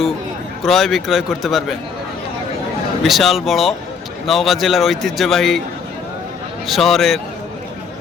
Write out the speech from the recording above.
ক্রয় বিক্রয় করতে পারবেন। বিশাল বড় নওগাঁ জেলার ঐতিহ্যবাহী শহরের।